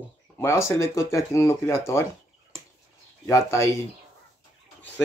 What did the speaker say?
O maior segredo que eu tenho aqui no meu criatório. Já tá aí.